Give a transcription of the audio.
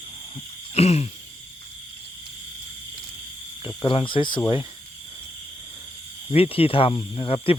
กับกำลังสวยๆ วิธีทำนะครับที่